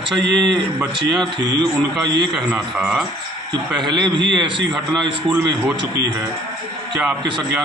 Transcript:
अच्छा, ये बच्चियां थीं, उनका ये कहना था कि पहले भी ऐसी घटना स्कूल में हो चुकी है। क्या आपके संज्ञान?